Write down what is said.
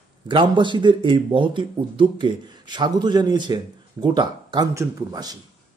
গ্রামবাসীদের এই মহতি উদ্যোগকে স্বাগত জানিয়েছেন গোটা কাঞ্চনপুরবাসী।